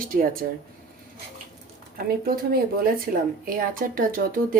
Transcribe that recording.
মিষ্টি আচার। আমি প্রথমেই বলেছিলাম এই আচারটা যত